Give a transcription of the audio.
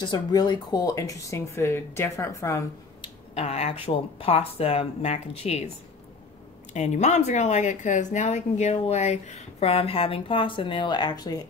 Just a really cool, interesting food, different from actual pasta mac and cheese. And your moms are going to like it because now they can get away from having pasta and they'll actually